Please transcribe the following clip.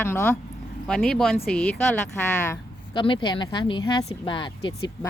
างเนาะวันนี้บอนสีก็ราคาก็ไม่แพงนะคะ มี 50 บาท 70 บาท